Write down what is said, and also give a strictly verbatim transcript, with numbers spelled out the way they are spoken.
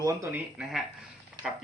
ล้วนตัวนี้นะฮะ ครับ